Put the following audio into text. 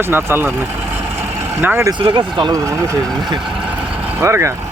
ना चालणार नाही. नागडे सुद्धा कसं चालवतं मग बरं का.